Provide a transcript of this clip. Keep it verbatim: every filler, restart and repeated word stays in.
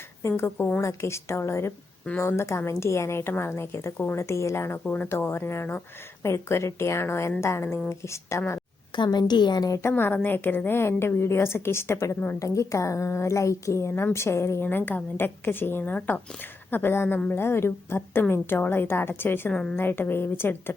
നിങ്ങൾക്ക് കൂണൊക്കെ ഇഷ്ടമുള്ളവർ ഒന്ന് കമൻറ്റ് ചെയ്യാനായിട്ട് മറന്നേക്കരുത്. കൂണ് തീയലാണോ, കൂണ് തോരനാണോ, മെഴുക്കുരട്ടിയാണോ, എന്താണ് നിങ്ങൾക്ക് ഇഷ്ടം? കമൻറ്റ് ചെയ്യാനായിട്ട് മറന്നേക്കരുത്. എന്റെ വീഡിയോസൊക്കെ ഇഷ്ടപ്പെടുന്നുണ്ടെങ്കിൽ ലൈക്ക് ചെയ്യണം, ഷെയർ ചെയ്യണം, കമൻറ്റൊക്കെ ചെയ്യണം കേട്ടോ. അപ്പോൾ ഇതാ നമ്മൾ ഒരു പത്ത് മിനിറ്റോളം ഇത് അടച്ച് വെച്ച് നന്നായിട്ട് വേവിച്ചെടുത്തിട്ടുണ്ട്.